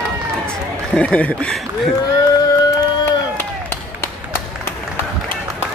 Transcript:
Thanks.